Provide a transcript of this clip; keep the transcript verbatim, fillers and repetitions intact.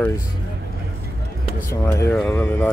This one right here, I really like.